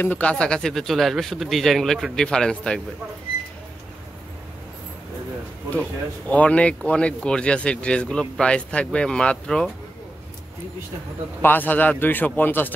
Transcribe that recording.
কিন্তু কাছাকাছিতে চলে আসবে, শুধু ডিজাইনগুলো একটু ডিফারেন্স থাকবে। তো অনেক অনেক গর্জিয়াস এই ড্রেসগুলো, প্রাইস থাকবে মাত্র 5250।